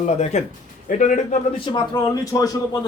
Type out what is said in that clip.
দেখেন, এটা রেট আমরা দিচ্ছি মাত্র অনলি 650।